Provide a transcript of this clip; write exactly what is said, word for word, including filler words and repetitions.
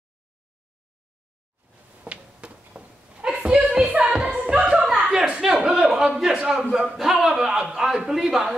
Excuse me, sir, but that is not your map. Yes, no, hello, um, yes, um, uh, however, I, I believe I